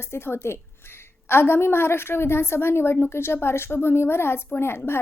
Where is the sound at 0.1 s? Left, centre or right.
Left.